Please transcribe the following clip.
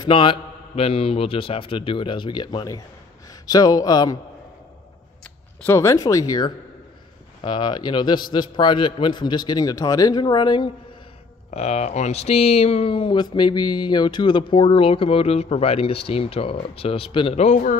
If not, then we'll just have to do it as we get money. So, so eventually here, you know, this project went from just getting the Todd engine running on steam with maybe, you know, two of the Porter locomotives providing the steam to spin it over.